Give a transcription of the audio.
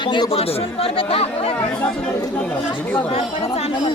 বন্ধ করে দেবে। করবে, তারপরে চান।